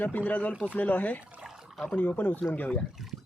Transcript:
पिंजऱ्याजवळ पोचलेलो आहे आपण, ह्यो पण उचलून घेऊया.